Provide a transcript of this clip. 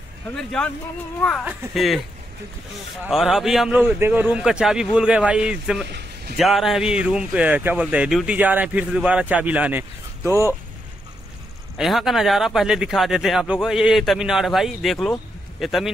मेरी जान। और अभी हम लोग देखो रूम का चाबी भूल गए भाई, जा रहे हैं अभी रूम पे, क्या बोलते हैं, ड्यूटी जा रहे हैं फिर से दोबारा चाबी लाने। तो यहाँ का नज़ारा पहले दिखा देते हैं आप लोगों को। ये तमिलनाडु भाई देख लो, ये तमिल।